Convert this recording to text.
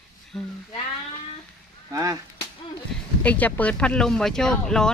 มา เองจะเปิดพัดลมบ่โชคร้อน